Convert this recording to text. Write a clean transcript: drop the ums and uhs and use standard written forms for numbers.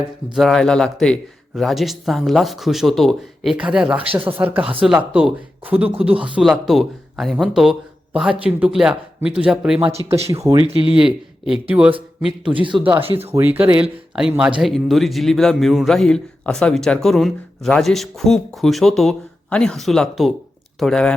जळायला लागते. राजेश चांगलाच खुश होतो. एखाद्या राक्षसासारखा हसू लागतो, खुदू खुदू हसू लागतो आणि म्हणतो, पहा चिंटुकल्या, मी तुझ्या प्रेमाची कशी होळी केली आहे. एक दिवस मी तुझीसुद्धा अशीच होळी करेल आणि माझ्या इंदोरी जिलेबीला मिळून राहील, असा विचार करून राजेश खूप खुश होतो आणि हसू लागतो. थोड्या वेळाने.